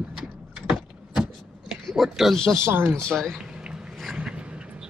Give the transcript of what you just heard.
What does the sign say?